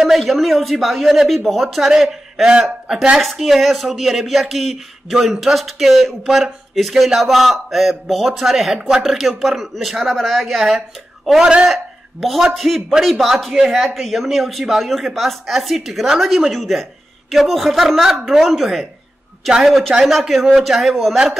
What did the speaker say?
में यमनी हौसी बागियों ने भी बहुत सारे अटैक्स किए हैं सऊदी अरेबिया की जो इंटरेस्ट के ऊपर। इसके अलावा बहुत सारे हेडक्वार्टर के ऊपर निशाना बनाया गया है। और बहुत ही बड़ी बात यह है कि यमनी हौसी बागियों के पास ऐसी टेक्नोलॉजी मौजूद है कि वो खतरनाक ड्रोन जो है, चाहे वो चाइना के हों चाहे वो अमेरिका।